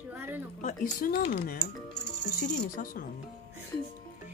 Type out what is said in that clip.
座るの。あ、椅子なのね。お尻に刺すのね。